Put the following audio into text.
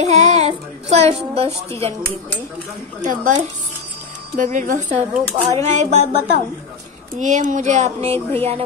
है फर्स्ट बस सीजन के लिए, तो बस Beyblade buster book. और मैं एक बात बताऊं, ये मुझे अपने एक भैया ने।